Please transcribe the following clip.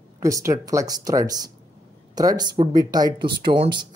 Twisted flax threads. Threads would be tied to stones.